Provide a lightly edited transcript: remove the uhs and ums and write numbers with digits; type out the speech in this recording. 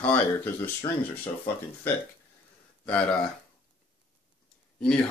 Higher because the strings are so fucking thick that you need